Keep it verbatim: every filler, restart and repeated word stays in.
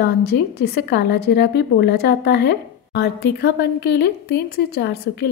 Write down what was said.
कलौंजी, जिसे काला जीरा भी बोला जाता है, और तीखापन के लिए तीन से चार सूखी।